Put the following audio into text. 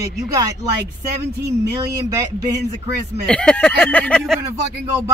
You got like 17 million bins of Christmas, and then you're gonna fucking go buy.